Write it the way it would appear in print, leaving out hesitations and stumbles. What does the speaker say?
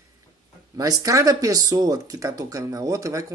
Mas cada pessoa que está tocando na outra vai